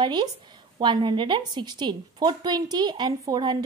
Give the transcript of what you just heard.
Is 116. 420 and 400.